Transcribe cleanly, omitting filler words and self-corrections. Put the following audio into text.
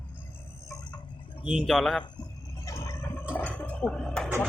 ยิงจอดแล้วครับ